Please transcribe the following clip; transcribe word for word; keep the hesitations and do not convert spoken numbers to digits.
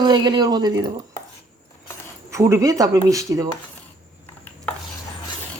হয়ে গেলে ওর মধ্যে দিয়ে দেবো, ফুটবে, তারপরে মিষ্টি দেবো।